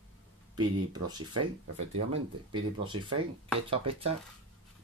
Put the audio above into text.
Pyriproxyfen, efectivamente. Pyriproxyfen, que esto apesta.